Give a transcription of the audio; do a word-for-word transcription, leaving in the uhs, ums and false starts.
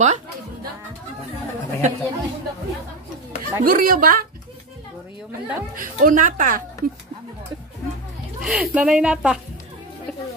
Ba? Guryo ba? Guryo man daw. O nata? Nanay Nata.